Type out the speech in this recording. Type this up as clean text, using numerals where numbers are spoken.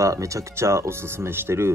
めちゃくちゃおすすめしてる。